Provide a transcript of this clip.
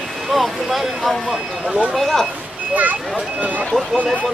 ก็ขึ้นมาเอามา ลงไปก็ กด กดเลย กด